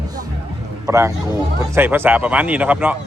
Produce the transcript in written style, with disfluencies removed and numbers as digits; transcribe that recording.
ปรางค์กู่เพิ่นใช้ภาษาประมาณนี้นะครับเนาะ